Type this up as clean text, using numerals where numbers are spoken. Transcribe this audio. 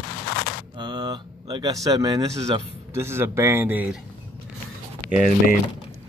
Like I said, man, this is a Band-Aid. You know what I mean?